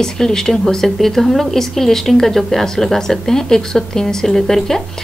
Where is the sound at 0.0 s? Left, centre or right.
Centre.